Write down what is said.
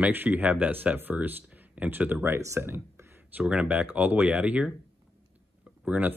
Make sure you have that set first and to the right setting. So we're gonna back all the way out of here. We're gonna